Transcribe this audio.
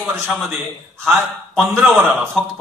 वर्षामध्ये हा 15 वर आला फक्त.